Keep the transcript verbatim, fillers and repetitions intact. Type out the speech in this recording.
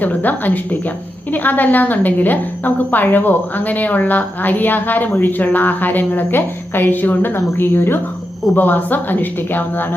വ്രതം അനുഷ്ഠിക്കാം. ഇനി അതല്ലാന്നുണ്ടെങ്കിൽ നമുക്ക് പഴവോ അങ്ങനെയുള്ള അരിയാഹാരം ഒഴിച്ചുള്ള ആഹാരങ്ങളൊക്കെ കഴിച്ചുകൊണ്ട് നമുക്ക് ഈ ഒരു ഉപവാസം അനുഷ്ഠിക്കാവുന്നതാണ്.